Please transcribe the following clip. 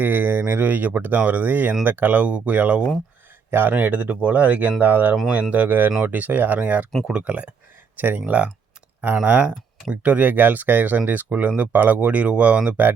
நிர்வகிக்கப்பட்டு தான் வருது. எந்த களவுக்கும் அளவும் யாரும் எடுத்துகிட்டு போகல. அதுக்கு எந்த ஆதாரமும் எந்த நோட்டீஸும் யாரும் யாருக்கும் கொடுக்கல. சரிங்களா? ஆனால் Victoria girls higher secondary ஸ்கூல்லேருந்து பல கோடி ரூபா வந்து.